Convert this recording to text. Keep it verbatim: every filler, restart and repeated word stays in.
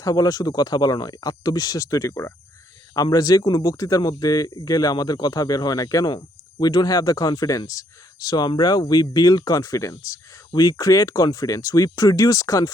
বলা শুধু কথা বলা নয়, আত্মবিশ্বাস তৈরি করা। আমরা যে কোনো বক্তৃতার মধ্যে গেলে আমাদের কথা বের হয় না। কেন? We don't have the confidence. So আমরা we build confidence, we create confidence, we produce confidence.